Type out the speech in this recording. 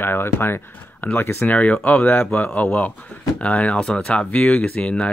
I like a scenario of that, but oh well. And also on the top view, you can see a nice.